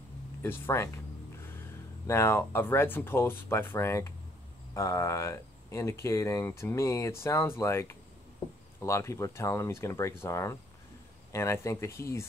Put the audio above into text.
Is Frank. Now, I've read some posts by Frank indicating to me it sounds like a lot of people are telling him he's going to break his arm, and I think that he's